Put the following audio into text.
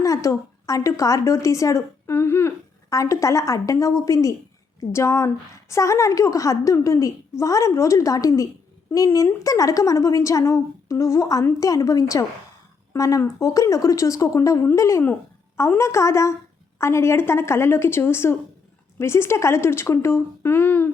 నాతో అంటూ car door తీశాడు. అంటూ తల అడ్డంగా ఊపింది. జాన్, సహనానికి ఒక హద్దు ఉంటుంది. వారం రోజులు దాటింది. నేనెంత నరకం అనుభవించానో నువ్వు అంతే అనుభవించావు. మనం ఒకరినొకరు చూసుకోకుండా ఉండలేము, అవునా కాదా అని అడిగాడు తన కళ్ళలోకి చూస్తూ. విశిష్ట కళ్ళు తుడుచుకుంటూ.